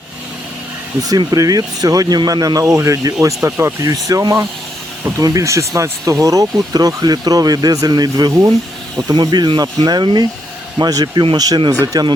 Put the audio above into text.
Усім привіт! Сьогодні в мене на огляді ось така Q7. Автомобіль 16-го року, 3-літровий дизельний двигун, автомобіль на пневмі, майже пів машини затягнуто.